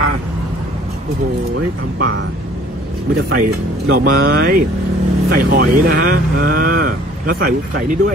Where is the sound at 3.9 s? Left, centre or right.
Right.